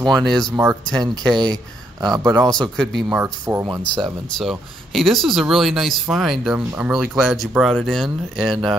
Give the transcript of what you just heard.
One is marked 10K, but also could be marked 417. So, hey, this is a really nice find. I'm really glad you brought it in, and